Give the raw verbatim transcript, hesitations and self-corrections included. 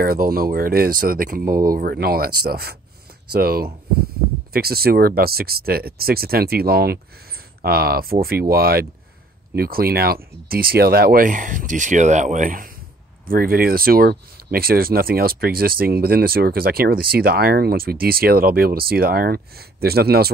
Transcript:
They'll know where it is so that they can mow over it and all that stuff. So fix the sewer about six to six to ten feet long, uh, four feet wide. New clean out, descale that way, descale that way. Re-video the sewer. Make sure there's nothing else pre-existing within the sewer, because I can't really see the iron. Once we descale it, I'll be able to see the iron. If there's nothing else.